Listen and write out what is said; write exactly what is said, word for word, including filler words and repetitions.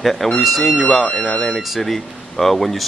Yeah, and we seen you out in Atlantic City uh, when you.